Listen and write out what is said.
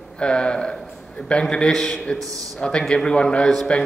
Bangladesh, I think everyone knows.